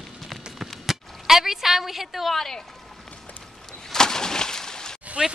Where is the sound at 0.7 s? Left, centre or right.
Centre.